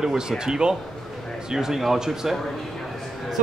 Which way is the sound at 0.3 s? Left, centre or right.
Centre.